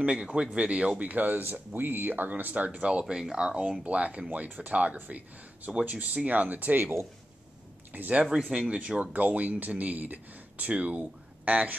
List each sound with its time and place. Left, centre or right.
0.0 s speech: centre; by 6.9 s right
7.9 s speech: right
8.5 s speech: right